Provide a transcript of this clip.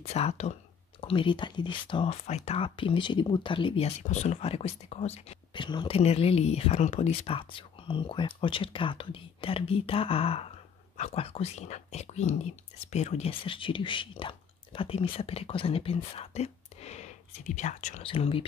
Come i ritagli di stoffa, i tappi, invece di buttarli via si possono fare queste cose per non tenerle lì e fare un po' di spazio. Comunque ho cercato di dar vita a qualcosina e quindi spero di esserci riuscita. Fatemi sapere cosa ne pensate, se vi piacciono, se non vi